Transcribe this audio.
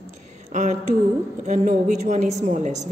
To know which one is smallest.